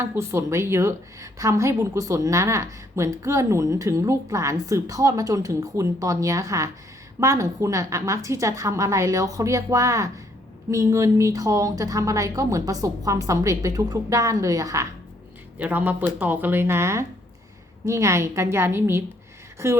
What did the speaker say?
กุศลไว้เยอะทำให้บุญกุศลนั้นอ่ะเหมือนเกื้อหนุนถึงลูกหลานสืบทอดมาจนถึงคุณตอนนี้ค่ะ บ้านของคุณอ่ะมักที่จะทำอะไรแล้วเขาเรียกว่า มีเงินมีทองจะทำอะไรก็เหมือนประสบความสำเร็จไปทุกๆด้านเลยอะค่ะ เดี๋ยวเรามาเปิดต่อกันเลยนะ นี่ไงกัญญานิมิตคือ